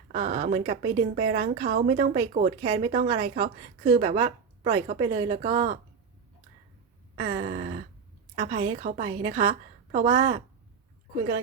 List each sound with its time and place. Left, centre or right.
0.1 s a woman's voice: right
7.3 s a woman's voice: right